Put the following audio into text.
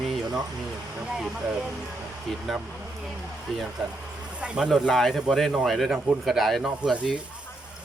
มีอยู่เนาะมีอยู่น้ำกินเออมีน้ำกินน้ำ ที่ยังกัน มันลดหลายถ้าบ่ได้หน่อยได้ทางพุ่นกระไดเนาะเพื่อที่